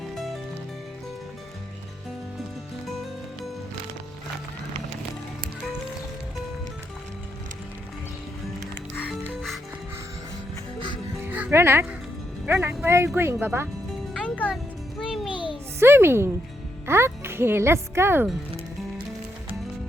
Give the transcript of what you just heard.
Ronak, Ronak, where are you going, Baba? I'm going swimming. Swimming. Okay, let's go.